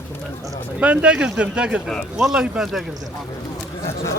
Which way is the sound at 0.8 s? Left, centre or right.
Centre.